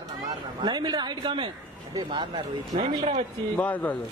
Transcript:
नहीं मिल रहा, हाइट कम है। अबे मारना रोहित। नहीं मिल रहा बच्ची। बस बस बस।